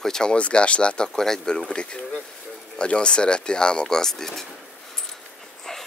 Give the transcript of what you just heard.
Hogyha mozgást lát, akkor egyből ugrik. Nagyon szereti ám a gazdit.